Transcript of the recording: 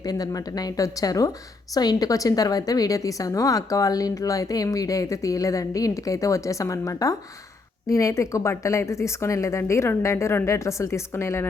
అయిపోయిందనమాట. నైట్ వచ్చారు. సో ఇంటికి వచ్చిన తర్వాత వీడియో తీసాను. అక్క వాళ్ళ ఇంట్లో అయితే ఏం వీడియో అయితే తీయలేదండి. ఇంటికైతే వచ్చేసామన్నమాట. నేనైతే ఎక్కువ బట్టలు అయితే తీసుకొని వెళ్ళలేదండి. రెండంటే రెండే డ్రెస్సులు తీసుకుని వెళ్ళాను.